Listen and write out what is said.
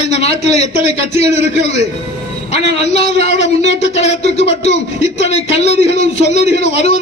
இந்த நாட்டில் எத்தனை கட்சிகள் இருக்கிறது, ஆனால் அண்ணா திராவிட முன்னேற்ற கழகத்திற்கு மட்டும் இத்தனை கல்லடிகளும் சொல்லடிகளும் வருவது.